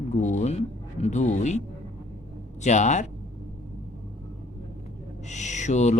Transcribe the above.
গুণ 2 4 16।